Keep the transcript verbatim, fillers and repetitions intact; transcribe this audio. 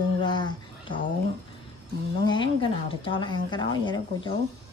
Ra trộn, nó ngán cái nào thì cho nó ăn cái đó vậy đó cô chú.